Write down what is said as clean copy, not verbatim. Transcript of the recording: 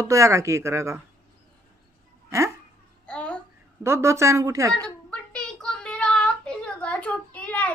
दो का के करेगा? हैं? दो दो चैन गुठिया। बड्डी को मेरा आप ही लगा, छोटी।